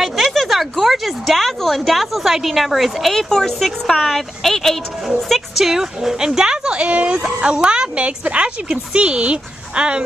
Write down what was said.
This is our gorgeous Dazzle, and Dazzle's ID number is A4658862, and Dazzle is a lab mix, but as you can see,